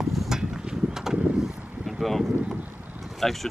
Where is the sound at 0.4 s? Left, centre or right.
Centre.